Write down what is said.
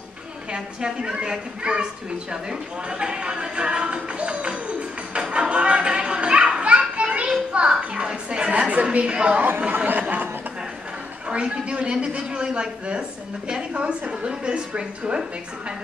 Tapping it back and forth to each other. That's the meatball. You like saying that's a meatball. Or you could do it individually like this, and the pantyhose have a little bit of spring to it, makes it kind of